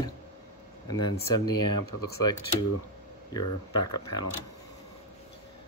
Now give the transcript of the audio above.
And then 70 amp, it looks like, to your backup panel.